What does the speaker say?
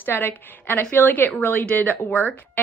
Aesthetic, and I feel like it really did work.